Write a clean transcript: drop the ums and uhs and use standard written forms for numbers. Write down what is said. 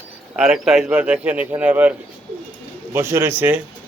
আর একটা আইসবার দেখেন এখানে আবার বসে রয়েছে।